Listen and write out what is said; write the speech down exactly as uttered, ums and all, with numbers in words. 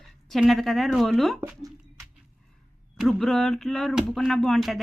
చిన్నది కదా రోలు, రుబ్బు రోట్లో రుబ్బుకున్న బాగుంటుంది.